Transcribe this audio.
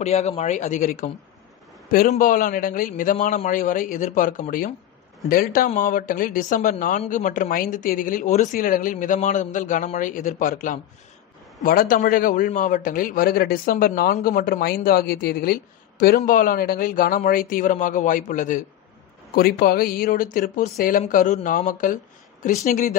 படியாக மழை அதிகரிக்கும். பெரும்பாலான இடங்களில் மிதமான மழை வரை எதிர்பார்க்க முடியும். டெல்டா மாவட்டங்களில் டிசம்பர் 4 மற்றும் 5 தேதிகளில் ஒரு சில இடங்களில் மிதமானது முதல் கனமழை எதிர்பார்க்கலாம். வட தமிழக உள் மாவட்டங்களில் வருகிற டிசம்பர் 4 மற்றும் 5 ஆகிய தேதிகளில் பெரும்பாலான இடங்களில் கனமழை தீவிரமாக வாய்ப்புள்ளது. குறிப்பாக ஈரோடு, திருப்பூர், சேலம், கரூர், நாமக்கல், கிருஷ்ணகிரி.